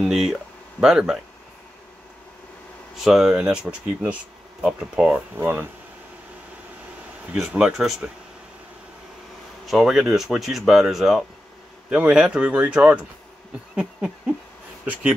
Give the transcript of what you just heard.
The battery bank. So, and that's what's keeping us up to par running, because of electricity. So all we gotta do is switch these batteries out. Then we have to, we can recharge them. Just keep